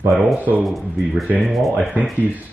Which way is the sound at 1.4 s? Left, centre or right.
Centre.